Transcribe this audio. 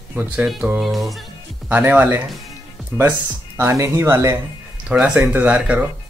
मुझसे, तो आने वाले हैं, बस आने ही वाले हैं, थोड़ा सा इंतज़ार करो।